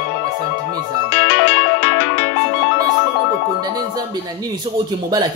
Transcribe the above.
Basentiment ezali siko place wana, bokondane Nzambe na nini soki oke mobali?